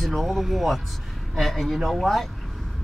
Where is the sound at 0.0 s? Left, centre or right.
Centre.